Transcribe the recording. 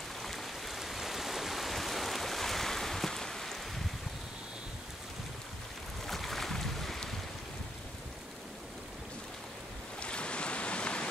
(no speech)